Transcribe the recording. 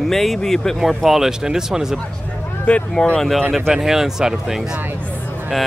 Maybe a bit more polished, and this one is a bit more on the Van Halen side of things. Nice.